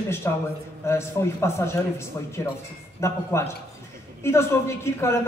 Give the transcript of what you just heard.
Przemieszczały swoich pasażerów i swoich kierowców na pokładzie. I dosłownie kilka elementów.